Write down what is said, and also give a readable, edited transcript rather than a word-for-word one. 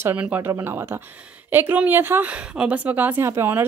Servant quarter बना हुआ था। एक रूम ये था और बस वकास यहाँ पे ऑनर।